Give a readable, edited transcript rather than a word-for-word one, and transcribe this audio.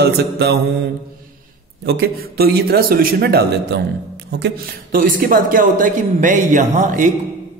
डाल सकता हूं। ओके, तो ये तरह सॉल्यूशन में डाल देता हूं। ओके, तो इसके बाद क्या होता है कि मैं यहां एक